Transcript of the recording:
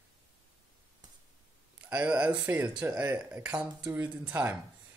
I'll fail. I can't do it in time.